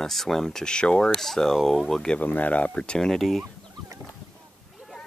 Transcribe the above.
Swim to shore, so we'll give them that opportunity.